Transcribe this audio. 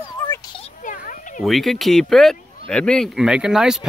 Or keep it. We could keep it. That'd make a nice pet.